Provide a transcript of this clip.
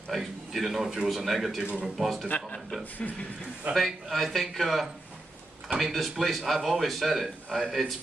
I didn't know if it was a negative or a positive comment, but I think, I mean, this place, I've always said it, it's